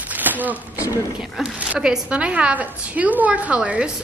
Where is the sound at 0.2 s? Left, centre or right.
Right.